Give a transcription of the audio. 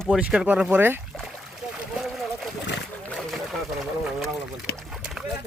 পরিষ্কার করার পরে।